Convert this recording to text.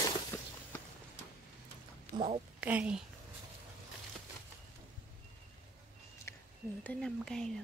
Một cây. Rồi tới 5 cây rồi.